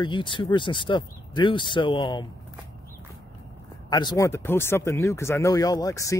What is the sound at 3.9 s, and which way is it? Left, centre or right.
Speech, centre.